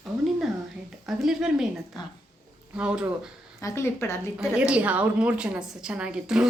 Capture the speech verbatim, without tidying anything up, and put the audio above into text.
ಅವನಿನ್ನ head ಅಗಲಿರ್ವೇರ್ main ಅತ್ತ. ಅವರು ಅಗಲ್ ಇಪ್ಪಡ ಅಲ್ಲಿ. ಇರಲಿ, ಅವ್ರು ಮೂರು ಜನ ಸ ಚೆನ್ನಾಗಿದ್ರು.